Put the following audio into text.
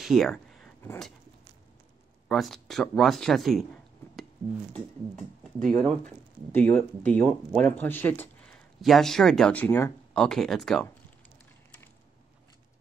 Here. Ross Chastain, do you want to push it? Yeah, sure, Dale Jr. Okay, let's go.